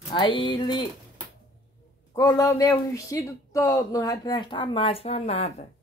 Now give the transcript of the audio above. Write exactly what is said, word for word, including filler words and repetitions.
Aí ele colou meu vestido todo, não vai prestar mais pra nada.